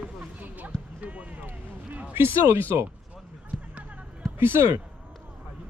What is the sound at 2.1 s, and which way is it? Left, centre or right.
Speech, right.